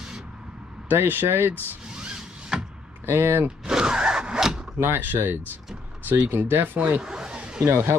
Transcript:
Day shades and night shades. So you can definitely, you know, help.